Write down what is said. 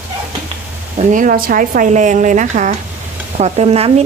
ตอนนี้เราใช้ไฟแรงเลยนะคะ ขอเติมน้ำนิด